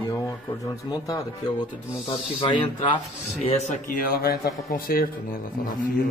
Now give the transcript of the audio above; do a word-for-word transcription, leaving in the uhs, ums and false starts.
É um acordeão desmontado, aqui é o outro desmontado que vai entrar. Sim. E essa aqui ela vai entrar para conserto, né? Ela tá na fila.